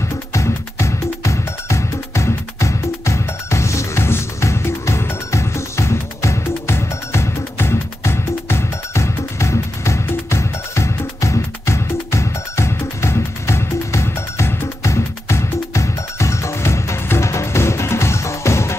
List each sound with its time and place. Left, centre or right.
0.3 s music: left